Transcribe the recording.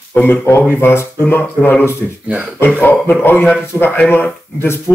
Und mit Orgi war es immer, immer lustig. Ja. Und mit Orgi hatte ich sogar einmal einen Disput.